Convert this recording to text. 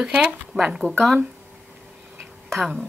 Khác, bạn của con. Thằng.